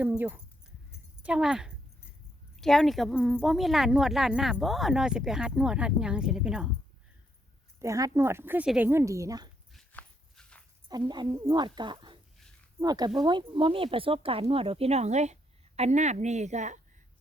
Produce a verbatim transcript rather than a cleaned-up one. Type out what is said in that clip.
มอยู่ จังว่า แถวนี้ก็บ่มีร้านนวดร้านหน้าบ่เนาะสิไปหัดนวดหัดหยังสินะพี่น้อง ไปหัดนวดคือสิได้เงินดีเนาะ อันอันนวดก็ นวดก็บ่มีบ่มีประสบการณ์นวดดอกพี่น้องเอ้ยอันนาบนี่ก็